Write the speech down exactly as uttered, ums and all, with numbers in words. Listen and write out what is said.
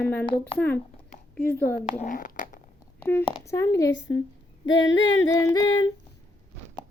Ben doksan. yüz de olabilirim. Hı, sen bilirsin. Dın dın dın dın.